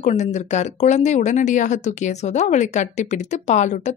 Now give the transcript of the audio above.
கொண்டிருந்திருக்கார். குழந்தை உடனடியாக தூக்கிய யசோதா அவளை கட்டிப்பிடித்து பாலூட்ட.